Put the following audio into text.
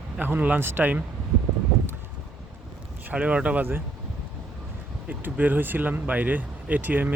এখন lunch time, 12:30 বাজে। একটু বের হয়েছিলাম বাইরে, এটিএম।